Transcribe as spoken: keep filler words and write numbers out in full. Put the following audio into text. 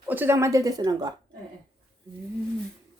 고추장 만들 때 쓰는 거. 예, 예. 음.